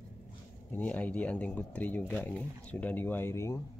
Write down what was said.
Ini ID Anting Putri juga, ini sudah di wiring.